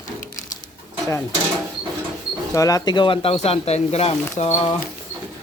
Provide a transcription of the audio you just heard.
Yan. So, latigo 1,000, 10 grams. So,